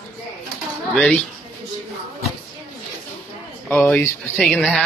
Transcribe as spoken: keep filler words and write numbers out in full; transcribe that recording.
Ready? Oh, he's taking the hat.